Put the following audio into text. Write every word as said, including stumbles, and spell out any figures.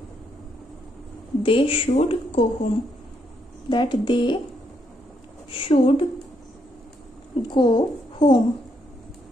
They should go home, that they should go home.